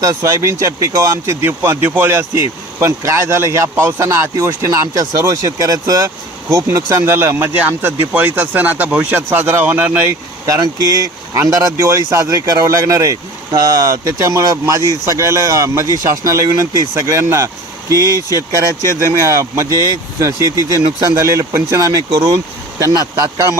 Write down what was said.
तर सोयाबीनच्या पिकावर आमची दीपावली असती, पण काय झालं, ह्या पावसानं अतिवृष्टीनं आमच्या सर्व शेतकऱ्याचं खूप नुकसान झालं. म्हणजे आमचा दीपावलीचा सण आता भविष्यात साजरा होणार नाही, कारण की अंधारात दिवाळी साजरी करावं लागणार आहे. त्याच्यामुळं माझी सगळ्याला, माझी शासनाला विनंती सगळ्यांना की शेतकऱ्याचे म्हणजे शेतीचे नुकसान झालेले पंचनामे करून त्यांना तात्काळ.